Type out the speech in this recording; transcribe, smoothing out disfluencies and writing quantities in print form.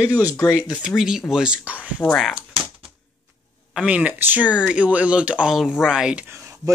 Movie was great. The 3D was crap. I mean, sure, it looked alright, but